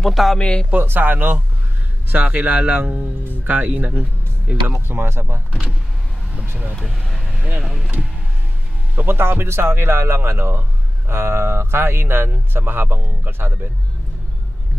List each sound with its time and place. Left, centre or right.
0.0 s speech: centre
0.4 s speech: centre
0.7 s speech: right
4.7 s speech: right
6.7 s speech: centre
8.9 s speech: right